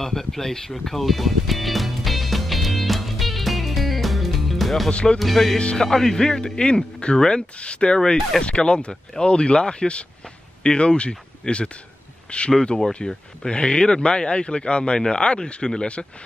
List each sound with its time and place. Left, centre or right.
0.0 s music: centre
5.2 s speech: centre
5.6 s a man's voice: left
5.9 s speech: centre
7.5 s a man's voice: left
13.0 s a man's voice: centre